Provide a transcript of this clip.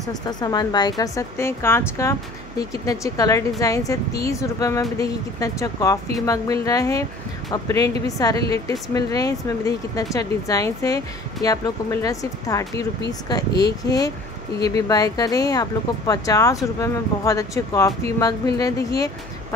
सस्ता सामान बाय कर सकते हैं कांच का। ये कितने अच्छे कलर डिज़ाइन है। 30 रुपये में भी देखिए कितना अच्छा कॉफ़ी मग मिल रहा है और प्रिंट भी सारे लेटेस्ट मिल रहे हैं। इसमें भी देखिए कितना अच्छा डिज़ाइन है। ये आप लोग को मिल रहा है सिर्फ 30 रुपीज़ का एक है। ये भी बाय करें। आप लोग को 50 रुपये में बहुत अच्छे कॉफ़ी मग मिल रहे हैं। देखिए।